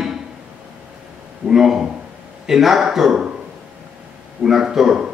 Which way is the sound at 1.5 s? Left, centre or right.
Centre.